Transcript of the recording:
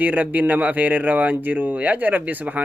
Rabbiin nama afeererra waan jiru yaa jaa Rabbi subhaanahu.